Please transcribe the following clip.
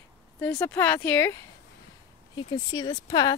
There's a path here. You can see this path.